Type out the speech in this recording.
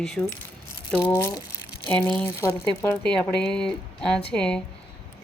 તો એની ફરતે ફરતે આપણે આ છે.